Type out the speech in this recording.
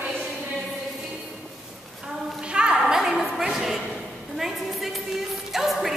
Hi, my name is Bridget. The 1960s, it was pretty.